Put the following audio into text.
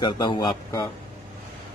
करता हूँ आपका।